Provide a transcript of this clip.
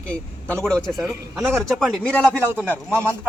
తను కూడా వచ్చేసాడు. అన్నగారు చెప్పండి, మీరు ఎలా ఫీల్ అవుతున్నారు మా మందు?